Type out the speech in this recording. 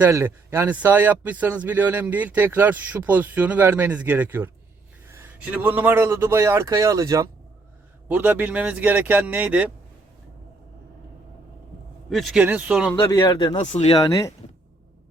Yeterli. Yani sağ yapmışsanız bile önemli değil. Tekrar şu pozisyonu vermeniz gerekiyor. Şimdi bu numaralı dubayı arkaya alacağım. Burada bilmemiz gereken neydi? Üçgenin sonunda bir yerde. Nasıl yani?